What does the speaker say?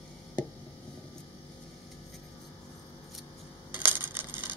(no speech)